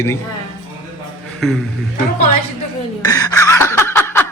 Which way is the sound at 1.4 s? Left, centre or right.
Centre.